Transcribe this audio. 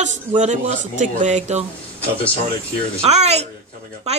Well, it was a thick bag though. Of this heartache here in the All right. area coming up. Bye.